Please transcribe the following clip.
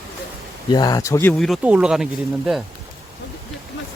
야, 저기 위로 또 올라가는 길이 있는데.